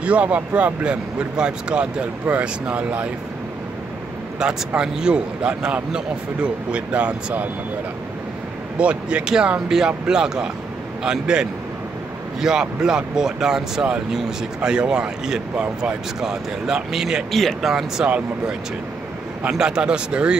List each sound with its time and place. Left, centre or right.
0.0 s speech: right
4.4 s speech: centre
8.7 s speech: centre
16.2 s speech: centre
19.5 s speech: centre